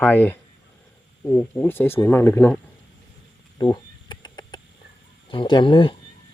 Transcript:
ผ่ โอ้โหใสสวยมากเลยพี่น้อง ดู อย่างแจ่มเลย